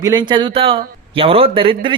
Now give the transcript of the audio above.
ఏం చదువుతావు? ఎవరో దరిద్ర.